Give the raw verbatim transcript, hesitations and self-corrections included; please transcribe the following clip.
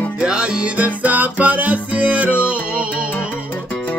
De ahí desaparecieron.